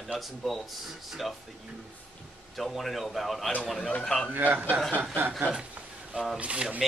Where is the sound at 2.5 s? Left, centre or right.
Centre.